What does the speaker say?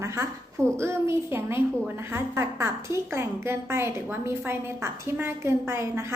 นะคะ หูอื้อมีเสียงในหูนะคะ จากตับที่แกร่งเกินไป หรือว่ามีไฟในตับที่มากเกินไปนะคะ